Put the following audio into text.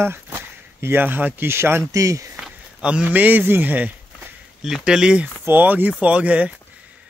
यहाँ की शांति अमेजिंग है, लिटरली फॉग ही फॉग है।